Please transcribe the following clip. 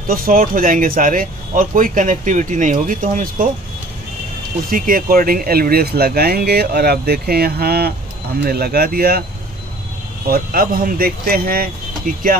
तो शॉर्ट हो जाएंगे सारे और कोई कनेक्टिविटी नहीं होगी। तो हम इसको उसी के अकॉर्डिंग LVDS लगाएंगे और आप देखें यहाँ हमने लगा दिया। और अब हम देखते हैं कि क्या।